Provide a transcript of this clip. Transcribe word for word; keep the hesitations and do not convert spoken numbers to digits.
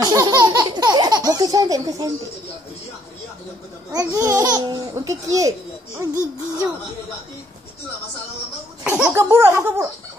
Muka cantik, muka cantik. Muka cute. Muka buruk, muka buruk.